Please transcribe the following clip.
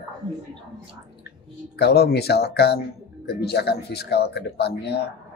Kalau misalkan kebijakan fiskal ke depannya